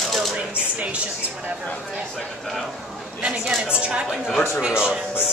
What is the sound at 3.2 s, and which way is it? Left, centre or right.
A woman's voice, right.